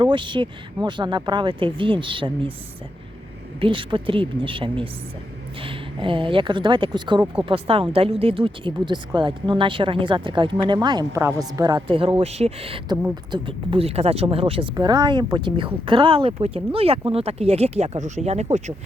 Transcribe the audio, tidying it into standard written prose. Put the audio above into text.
Гроші можна направити в інше місце, більш потрібніше місце. Я кажу, давайте якусь коробку поставимо, да люди йдуть і будуть складати. Ну, наші організатори кажуть, ми не маємо права збирати гроші, тому будуть казати, що ми гроші збираємо, потім їх украли, потім. Ну, як воно так і є, як я кажу, що я не хочу.